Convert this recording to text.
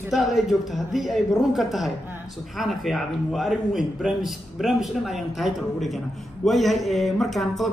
Isbitaal ay joogto haddii ay barun ka tahay, subxaanaka ya cadiim, waa arrin weyn. Barnaamij dhan ayaan title ugu dhigana. Waayahay, markaan qodob.